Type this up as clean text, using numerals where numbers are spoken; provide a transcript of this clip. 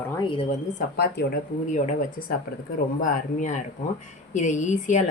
இது வந்து சப்பாத்தியோட பூரியோட வச்சு சாப்பிட்றதுக்கு ரொம்ப அருமையாக இருக்கும். இதை ஈஸியாக.